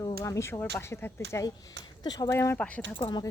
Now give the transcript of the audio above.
তো আমি সবার পাশে থাকতে চাই, তো সবাই আমার পাশে থাকো, আমাকে।